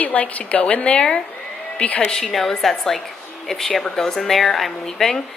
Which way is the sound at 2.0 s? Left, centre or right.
Centre.